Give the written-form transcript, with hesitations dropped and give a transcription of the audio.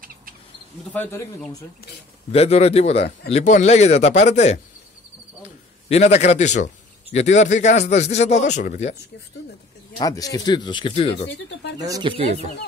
Μην το φάει το ρίχνικο όμως, ε. Δεν το ρωτώ τίποτα. Λοιπόν, λέγεται, θα τα πάρετε ή να τα κρατήσω; Γιατί θα έρθει κανένας να τα ζητήσει, θα τα δώσω, ρε παιδιά. Σκεφτούμε το, παιδιά. Άντε, σκεφτείτε το, σκεφτείτε το. Σκεφτείτε το, πάρτε το Σκεφτείτε το. τηλέφωνο.